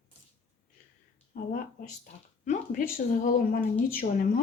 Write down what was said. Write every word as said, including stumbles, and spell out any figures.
Але ось так. Ну, більше загалом в мене нічого немає.